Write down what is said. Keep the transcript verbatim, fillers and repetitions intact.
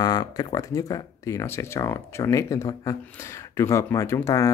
Kết quả thứ nhất á, thì nó sẽ cho cho next lên thôi ha. Trường hợp mà chúng ta.